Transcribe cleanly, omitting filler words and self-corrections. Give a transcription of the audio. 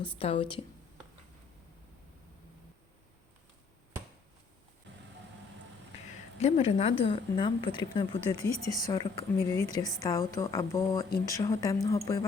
Стауті. Для маринаду нам потрібно буде 240 мл стауту або іншого темного пива.